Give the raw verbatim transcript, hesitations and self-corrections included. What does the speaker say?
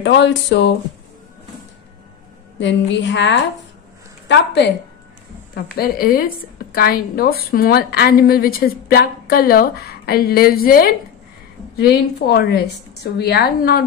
Also. Then we have tapir. Tapir is a kind of small animal which has black color and lives in rainforest. So we are not